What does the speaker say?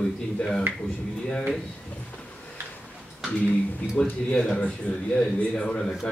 Distintas posibilidades. ¿Y cuál sería la racionalidad de leer ahora la carta?